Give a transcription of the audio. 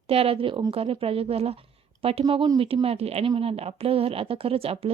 त्या रात्री ओमकारने प्राजक्ताला पाठीमागून मिठी मारली आणि म्हणाला, आपलं घर आता खरंच आपलं.